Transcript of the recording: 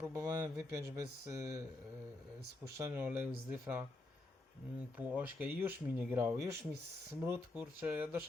Próbowałem wypiąć bez spuszczania oleju z dyfra półośkę i już mi nie grało, już mi smród, kurczę, ja doszedłem.